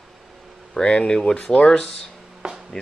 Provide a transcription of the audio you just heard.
Brand new wood floors.